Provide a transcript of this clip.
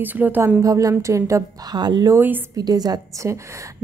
ছিল, তো আমি ভাবলাম ট্রেনটা ভালোই স্পিডে যাচ্ছে।